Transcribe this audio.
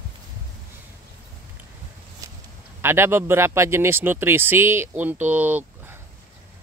Ada beberapa jenis nutrisi untuk